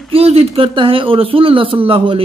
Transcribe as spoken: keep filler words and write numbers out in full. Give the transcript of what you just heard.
क्यों जिद करता है और रसूलुल्लाह सल्लल्लाहु अलैहि।